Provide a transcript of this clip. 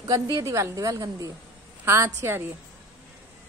गंदी है दीवार, दीवार गंदी है। हाँ अच्छी आ रही है।